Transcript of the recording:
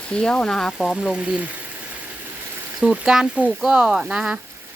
เคี้ยวนะคะพร้อมลงดิน สูตรการปลูกก็นะคะ